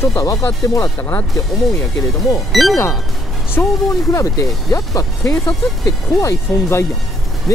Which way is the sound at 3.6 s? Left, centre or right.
Left.